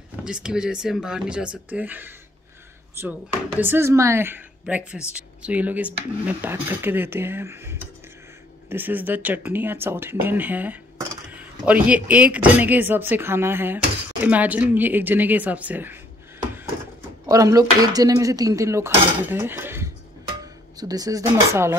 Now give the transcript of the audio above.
जिसकी वजह से हम बाहर नहीं जा सकते। So this is my breakfast. So ये लोग इसमें पैक करके देते हैं। This is the चटनी, आज साउथ इंडियन है और ये एक जने के हिसाब से खाना है। इमेजिन ये एक जने के हिसाब से है और हम लोग एक जने में से तीन तीन लोग खा लेते थे। So this is the masala.